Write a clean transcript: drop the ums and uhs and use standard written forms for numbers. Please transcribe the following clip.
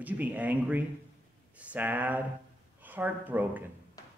Would you be angry, sad, heartbroken?